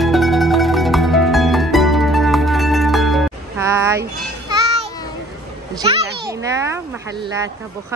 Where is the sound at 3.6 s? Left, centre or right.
Centre.